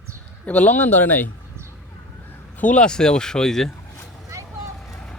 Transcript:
এবার লঙ্গান ধরে নাই, ফুল আছে অবশ্য। ওই যে।